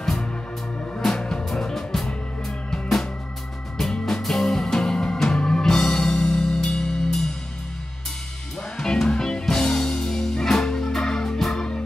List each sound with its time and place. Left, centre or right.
1.0 s music: centre
4.2 s music: centre
8.7 s music: centre